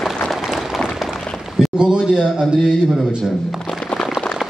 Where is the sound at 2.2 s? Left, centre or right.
Centre.